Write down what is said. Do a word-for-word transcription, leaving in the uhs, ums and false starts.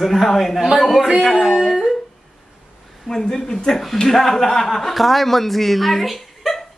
नाव आहे ना. मंजिल. मंजिल पिक्चर कुठला आला? काय मंजिल? अरे.